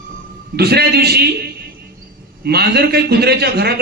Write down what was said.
दुसऱ्या दिवशी मांजर काही कुत्र्याच्या घराकडे.